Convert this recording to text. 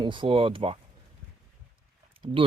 UFO 2. Дуже.